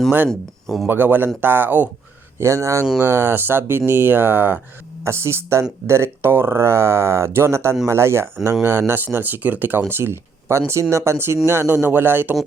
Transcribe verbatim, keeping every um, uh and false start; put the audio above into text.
Unmanned, kumbaga walang tao. Yan ang ah, sabi ni ah, Assistant Director ah, Jonathan Malaya ng ah, National Security Council. Pansin na pansin nga no na wala itong